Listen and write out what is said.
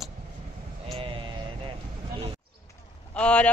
Oh,